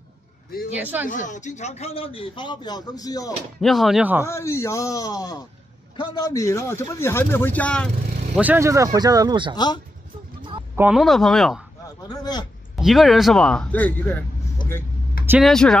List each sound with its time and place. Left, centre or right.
0.5 s speech: left
0.7 s speech: centre
1.0 s a man's voice: left; by 3.3 s centre
3.6 s speech: centre
4.3 s speech: centre
8.4 s speech: centre
10.8 s speech: centre
12.1 s speech: centre
12.7 s speech: centre
15.2 s speech: centre